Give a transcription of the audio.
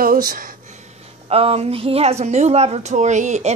He has a new laboratory.